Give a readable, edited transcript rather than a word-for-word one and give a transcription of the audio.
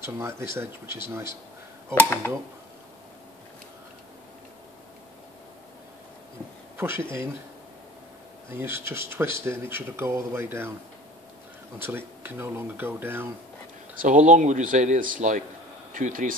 Unlike this edge, which is nice, opened up. You push it in and you just twist it, and it should go all the way down until it can no longer go down. So how long would you say it is? Like 2-3